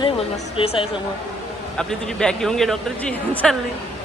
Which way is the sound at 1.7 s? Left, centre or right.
Centre.